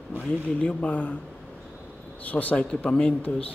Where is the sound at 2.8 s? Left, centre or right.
Centre.